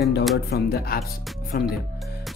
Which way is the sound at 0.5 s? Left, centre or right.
Left.